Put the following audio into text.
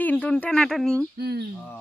Tin টুন টানাটানি।